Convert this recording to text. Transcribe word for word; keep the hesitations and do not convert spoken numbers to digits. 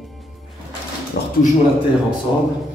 Alors toujours la terre ensemble.